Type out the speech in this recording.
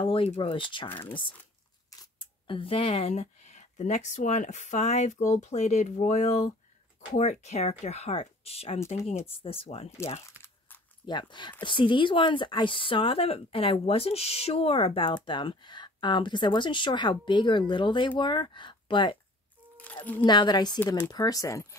Alloy Rose Charms. Then the next one, 5 gold-plated royal court character heart. I'm thinking it's this one. Yeah. Yeah. See, these ones, I saw them and I wasn't sure about them because I wasn't sure how big or little they were, but now that I see them in person.